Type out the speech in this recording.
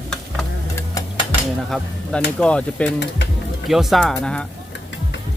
นี่นะครับ ด้านนี้ก็จะเป็นเกี๊ยวซ่านะฮะ